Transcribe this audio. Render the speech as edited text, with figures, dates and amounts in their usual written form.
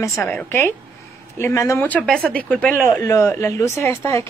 Saber, ¿ok? Les mando muchos besos. Disculpen las luces estas. Es